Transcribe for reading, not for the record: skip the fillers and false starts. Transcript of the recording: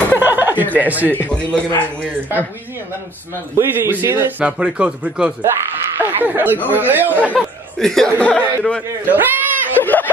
Eat that shit. You looking at me weird. Grab Weezy and let him smell it. Weezy, you see this? Now put it closer, put it closer. Look, bro. You know what?